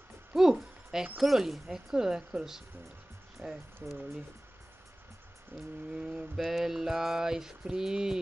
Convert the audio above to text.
Eccolo lì, eccolo, eccolo signori. Eccolo lì. Il mio bel Life.